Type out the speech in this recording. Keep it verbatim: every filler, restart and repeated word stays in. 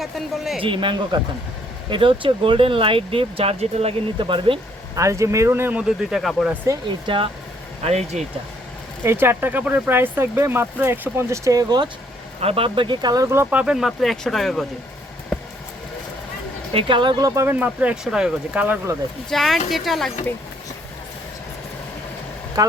কাতান বলে। জি, ম্যাঙ্গো কাতান। এটা হচ্ছে golden light deep, যার যেটা লাগে নিতে পারবেন। আর যে মেরুনের মধ্যে দুইটা কাপড় আছে, এইটা আর এই যে এটা, এই চারটা কাপড়ের প্রাইস থাকবে মাত্র একশো পঞ্চাশ টাকা গজ। আর বাদ বাকি কালারগুলো পাবেন মাত্র একশো টাকা গজে। এই কালারগুলো পাবেন মাত্র একশো টাকা গজে। কালারগুলো দেখেন, যার যেটা লাগবে।